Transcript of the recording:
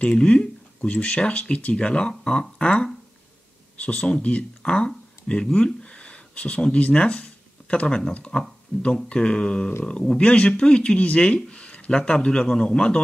TLU que je cherche est égal à 1,79 89. Donc, ou bien je peux utiliser la table de la loi normale.